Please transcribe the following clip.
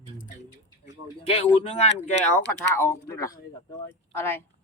แกอุ่นงานแกเอากระทะออกด้วยล่ะ อะไร